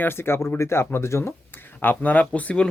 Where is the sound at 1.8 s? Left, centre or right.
Left.